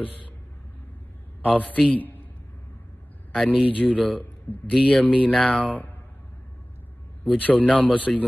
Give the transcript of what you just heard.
or feet, I need you to DM me now with your number so you can.